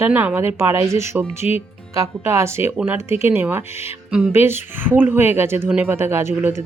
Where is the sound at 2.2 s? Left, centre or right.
Right.